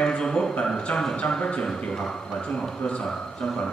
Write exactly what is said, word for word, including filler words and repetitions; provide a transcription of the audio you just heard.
Em robot tại một trăm phần trăm các trường tiểu học và trung học cơ sở trong toàn.